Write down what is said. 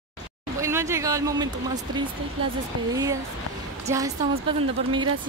Bueno, ha llegado el momento más triste, las despedidas. Ya estamos pasando por migración.